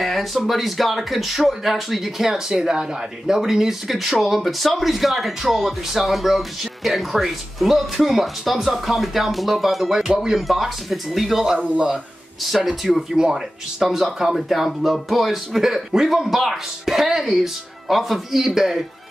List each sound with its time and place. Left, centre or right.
0.0 s speech: centre
11.5 s speech: right
12.4 s speech: centre
13.1 s speech: centre